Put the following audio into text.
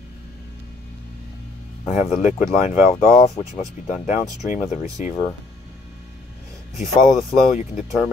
I have the liquid line valved off, which must be done downstream of the receiver. If you follow the flow, you can determine